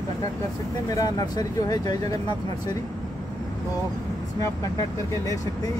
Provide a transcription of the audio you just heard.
Contact कर सकते हैं। मेरा नर्सरी जो है जय जगन्नाथ नर्सरी, तो इसमें आप कांटेक्ट करके ले सकते हैं।